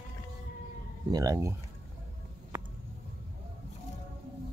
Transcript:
Ini lagi.